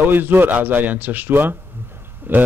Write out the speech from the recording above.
ئەوەی زۆر ئازاریان چەشتووە.